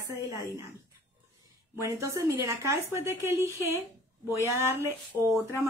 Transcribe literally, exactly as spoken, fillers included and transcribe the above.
De la dinámica. Bueno, entonces miren, acá después de que lijé, voy a darle otra